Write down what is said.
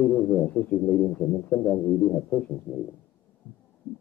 Meetings, we have sisters' meetings, and then sometimes we do have persons' meetings.